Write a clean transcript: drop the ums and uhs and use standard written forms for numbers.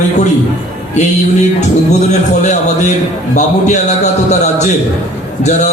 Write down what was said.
করি এই ইউনিট উদ্বোধনের ফলে আমাদের বামুটিয়া এলাকা তথা রাজ্যের যারা